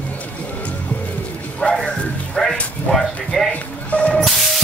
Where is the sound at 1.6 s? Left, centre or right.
Centre.